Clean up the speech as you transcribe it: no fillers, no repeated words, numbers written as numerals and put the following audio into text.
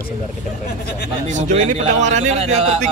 Sejauh ini penawarannya yang tertinggi.